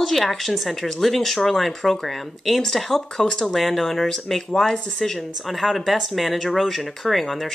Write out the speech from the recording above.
Ecology Action Center's Living Shoreline program aims to help coastal landowners make wise decisions on how to best manage erosion occurring on their